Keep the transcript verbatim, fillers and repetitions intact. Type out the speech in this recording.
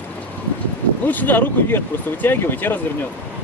Лучше, да, руку вверх просто вытягивай, тебя развернет.